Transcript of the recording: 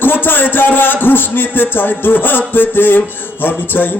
খোঁচায় যারা ঘুষ নিতে চায় দুহাত পেতে, আমি চাই।